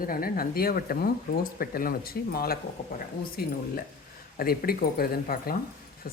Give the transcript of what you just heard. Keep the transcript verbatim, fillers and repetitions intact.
நான் நந்தியாவட்டமும் ரோஸ் பெட்டலும் வச்சு மாலை கோக்க போகிறேன் ஊசி நூலில். அது எப்படி கோக்குறதுன்னு பார்க்கலாம்.